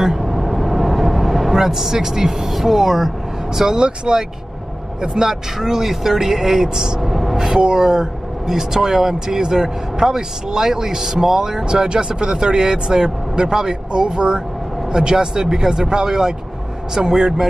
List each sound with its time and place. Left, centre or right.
0.0 s vehicle: centre
1.5 s speech: centre
3.7 s speech: right
5.3 s speech: centre
7.0 s vehicle: centre
7.3 s speech: right
11.6 s speech: right